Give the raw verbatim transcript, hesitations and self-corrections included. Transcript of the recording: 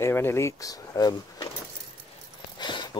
Hear any leaks. Um, but